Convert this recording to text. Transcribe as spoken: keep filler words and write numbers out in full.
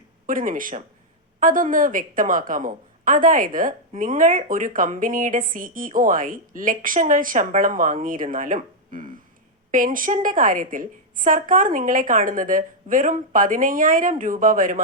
ഒരു നിമിഷം, അതൊന്ന് വ്യക്തമാക്കാമോ? അതായത് നിങ്ങൾ ഒരു കമ്പനിയുടെ സിഇഒ ആയി ലക്ഷങ്ങൾ ശമ്പളം വാങ്ങിയിരുന്നാലും പെൻഷന്റെ കാര്യത്തിൽ സർക്കാർ നിങ്ങളെ കാണുന്നത് വെറും പതിനയ്യായിരം രൂപ വരുമാനം.